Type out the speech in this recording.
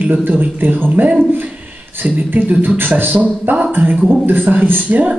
L'autorité romaine, ce n'était de toute façon pas un groupe de pharisiens.